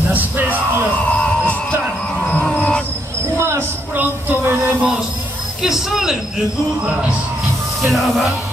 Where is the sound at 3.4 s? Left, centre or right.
Right.